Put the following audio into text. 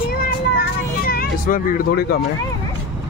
इसमें भीड़ थोड़ी कम है।